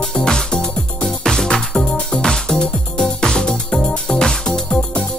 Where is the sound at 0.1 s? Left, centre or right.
Left.